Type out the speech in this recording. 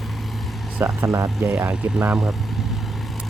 สระขนาดใหญ่อ่างเก็บน้ำครับ